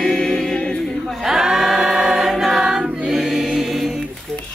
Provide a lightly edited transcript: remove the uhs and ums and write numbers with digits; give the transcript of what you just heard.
Stjärnan.